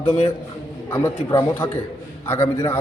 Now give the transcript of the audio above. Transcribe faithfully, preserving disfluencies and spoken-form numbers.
মাধ্যমে আমরা তিপ্রা মথাকে আগামী দিনে।